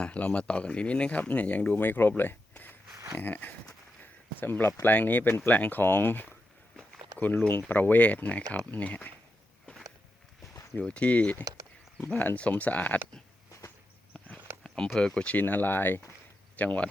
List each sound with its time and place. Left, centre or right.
0.0 s speech: left
10.8 s speech: centre
14.6 s speech: centre
15.4 s speech: left